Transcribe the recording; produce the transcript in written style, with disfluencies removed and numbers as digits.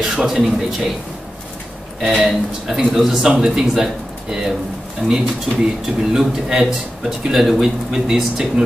Shortening the chain. And I think those are some of the things that need to be looked at, particularly with this technology.